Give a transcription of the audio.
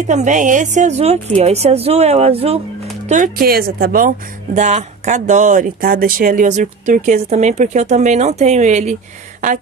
Também esse azul aqui, ó. Esse azul é o azul turquesa, tá bom? Da Cadore, tá? Deixei ali o azul turquesa também, porque eu também não tenho ele aqui.